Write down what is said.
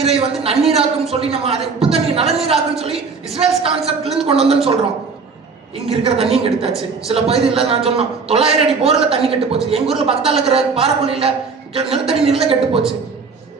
நீரை வந்து நன்னீராக்கும் சொல்லி நம்ம அதை உப்பு தண்ணி நல்ல நீராக்கும் சொல்லி இஸ்ரேல்ஸ் கான்செப்ட்ல இருந்து கொண்டு வந்தோம்னு சொல்றோம். இங்க இருக்கிற தண்ணி இங்க எடுத்தாச்சு. சில பகுதியில் நான் சொன்னோம் 900 அடி போர்ல தண்ணி கெட்டு போச்சு. எங்க ஊர்ல பக்கத்தால இருக்கிற பாறைக்குழியில நிலத்தடி நீர்ல கெட்டு போச்சு.